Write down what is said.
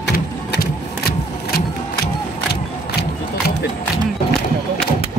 ずっと撮ってる。うん。